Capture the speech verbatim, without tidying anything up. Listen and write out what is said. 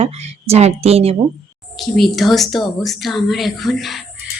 ঝাড় দিয়ে নেব। কি বিধ্বস্ত অবস্থা আমার এখন।